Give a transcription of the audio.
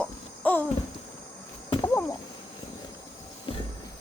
어머머.